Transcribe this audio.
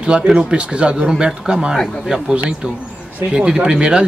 Lá pelo pesquisador Humberto Camargo, que aposentou. Gente de primeira